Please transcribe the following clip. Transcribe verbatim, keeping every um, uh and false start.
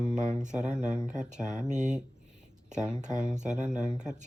มังสรณังคัจฉามิ สังฆังสรณังคัจ